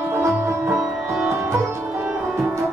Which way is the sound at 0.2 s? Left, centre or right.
Right.